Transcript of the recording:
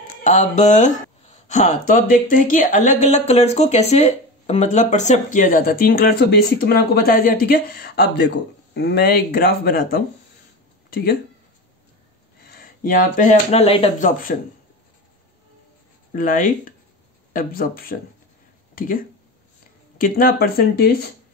अब हाँ, तो अब देखते हैं कि अलग अलग कलर्स को कैसे मतलब परसेप्ट किया जाता है। तीन कलर्स तो बेसिक तो मैंने आपको बता दिया, ठीक है। अब देखो मैं एक ग्राफ बनाता हूँ, ठीक है। यहाँ पे है अपना लाइट एब्जॉर्प्शन, ठीक है, कितना परसेंटेज।